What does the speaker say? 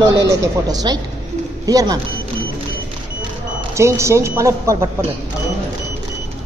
ले लेते photos, right here ma'am. Change, change, पलट पलट पलट।